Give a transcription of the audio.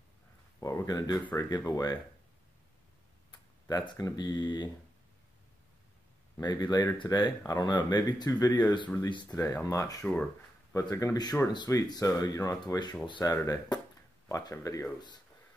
What we're going to do for a giveaway. That's going to be maybe later today. I don't know. Maybe 2 videos released today. I'm not sure. But they're going to be short and sweet, so you don't have to waste your whole Saturday watching videos.